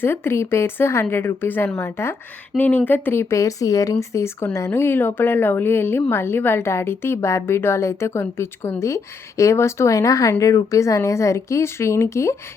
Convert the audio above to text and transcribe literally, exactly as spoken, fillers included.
Three pairs hundred rupees అనమాట. నేను ఇంకా three pairs ear rings తీసుకున్నాను. ఈ లోపల లవ్లీ వెళ్ళి మళ్ళీ వాళ్ళ డాడీతో ఈ బార్బీ డాల్ అయితే కొనిపించుకుంది. ఏ వస్తువు అయినా హండ్రెడ్ రూపీస్ అనేసరికి శ్రీనికి.